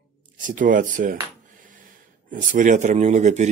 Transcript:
Ситуация с вариатором немного